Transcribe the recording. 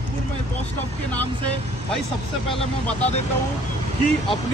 में bus stop के नाम से। भाई सबसे पहले मैं बता देता हूँ कि अपनी।